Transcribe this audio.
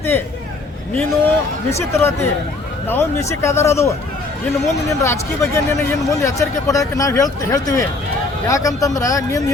ನೀನು ಮಿಸಿ ತರತಿ, ನಾವು ಮಿಸಿ ಕಾದಾರದು. ಇನ್ನು ಮುಂದೆ ನಿನ್ನ ರಾಜಕೀಯ ಬಗ್ಗೆ ನಿನಗೆ ಇನ್ನು ಮುಂದೆ ಎಚ್ಚರಿಕೆ ಕೊಡೋಕೆ ನಾವು ಹೇಳ್ತೀವಿ. ಯಾಕಂತಂದ್ರೆ ನೀನು.